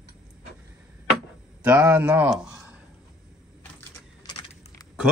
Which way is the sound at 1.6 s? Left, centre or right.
Centre.